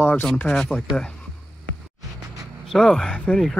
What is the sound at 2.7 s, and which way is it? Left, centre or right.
Speech, centre.